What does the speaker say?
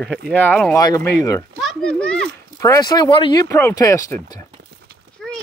Yeah, I don't like them either. Presley, what are you protesting? Tree.